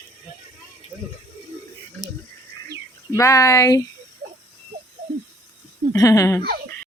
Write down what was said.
Bye.